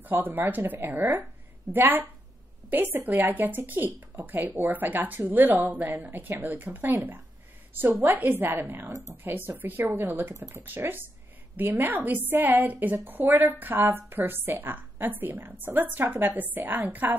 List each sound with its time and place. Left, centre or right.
0.0 s a woman's voice: right
10.3 s speech: right
10.6 s a woman's voice: right